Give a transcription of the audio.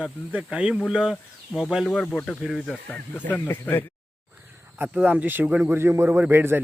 नंतर काही मुलं मोबाईलवर बोटं फिरवीत असतात, तसं नसतं. आता आमची शिवगण गुरुजींबरोबर भेट झाली.